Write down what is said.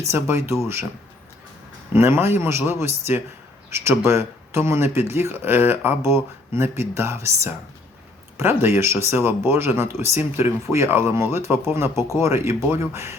Байдужим. Немає можливості, щоби тому не підліг або не піддався. Правда є, що сила Божа над усім тріумфує, але молитва, повна покори і болю,